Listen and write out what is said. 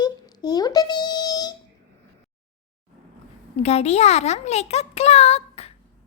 ఏమిటది? గడియారం లేక క్లాక్.